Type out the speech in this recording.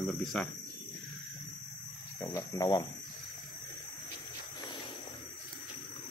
Berbisa. Ular pendawang.